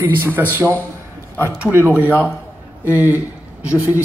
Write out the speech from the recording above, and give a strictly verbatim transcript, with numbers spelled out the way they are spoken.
Félicitations à tous les lauréats et je félicite.